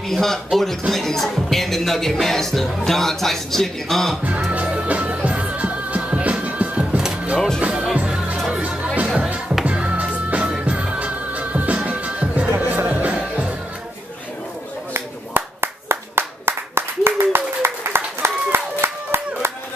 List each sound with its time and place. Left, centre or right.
0.0 s speech: centre
4.5 s music: right
15.0 s clapping: right
17.9 s a sound: right